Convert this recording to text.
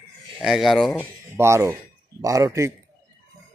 11, 12, 12টি।